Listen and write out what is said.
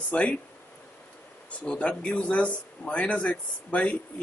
Side. So that gives us minus x by